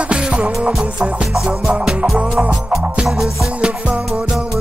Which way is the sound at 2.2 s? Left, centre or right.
Centre.